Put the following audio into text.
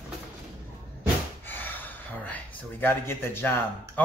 All right, so we got to get the jam.